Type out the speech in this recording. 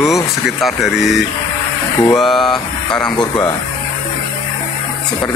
Sekitar dari Gua Karangpurba. Seperti